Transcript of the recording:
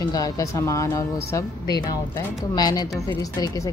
श्रृंगार का सामान और वो सब देना होता है। तो मैंने तो फिर इस तरीके से।